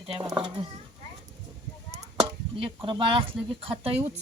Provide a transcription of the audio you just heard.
त्या बघा, लेकरं बाळ असलं की खातंय.